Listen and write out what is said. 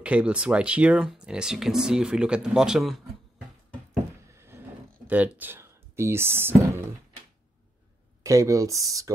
Cables right here, and as you can see, if we look at the bottom, that these cables go.